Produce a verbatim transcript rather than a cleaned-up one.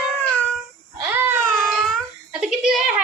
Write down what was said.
आ. आता किती वेळ?